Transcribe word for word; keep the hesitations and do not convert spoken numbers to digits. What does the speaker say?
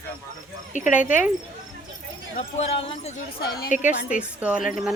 ఇక్కడైతే టికెట్స్ తీసుకోవాలండి మనం.